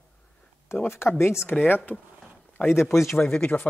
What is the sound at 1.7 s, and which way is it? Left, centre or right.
Speech, left.